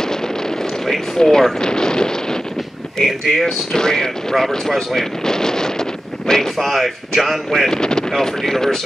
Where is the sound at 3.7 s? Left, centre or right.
Centre.